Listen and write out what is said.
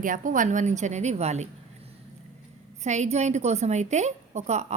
Gap 1 1 inch అనేది ఇవ్వాలి. Side joint కోసం అయితే ఒక